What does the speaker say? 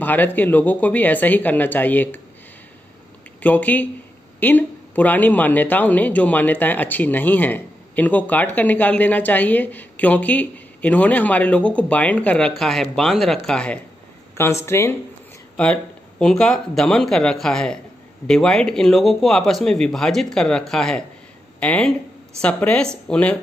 भारत के लोगों को भी ऐसा ही करना चाहिए, क्योंकि इन पुरानी मान्यताओं ने, जो मान्यताएं अच्छी नहीं हैं, इनको काट कर निकाल देना चाहिए, क्योंकि इन्होंने हमारे लोगों को बाइंड कर रखा है, बांध रखा है, कंस्ट्रेन उनका दमन कर रखा है, डिवाइड इन लोगों को आपस में विभाजित कर रखा है, एंड सप्रेस उन्हें।